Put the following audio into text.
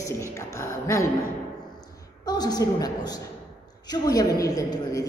Se le escapaba un alma. Vamos a hacer una cosa. Yo voy a venir dentro de